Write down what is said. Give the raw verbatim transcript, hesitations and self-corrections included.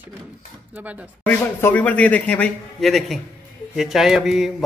ज़बरदस्त। So viewers ये देखें भाई, ये देखें, ये चाय अभी।